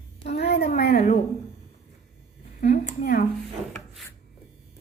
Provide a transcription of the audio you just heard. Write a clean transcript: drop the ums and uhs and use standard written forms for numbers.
ร้องไห้ทำไมล่ะลูก หืมไม่เอา